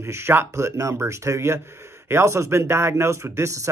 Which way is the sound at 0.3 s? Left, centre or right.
Right.